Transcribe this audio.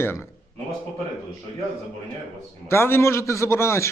Ну, вас попередили, що я забороняю вас знімати. Та ви можете заборонити.